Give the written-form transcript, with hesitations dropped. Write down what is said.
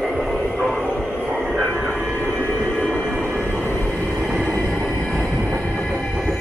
Znowu.